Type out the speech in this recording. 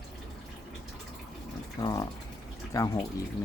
แล้วก็ 96 อีก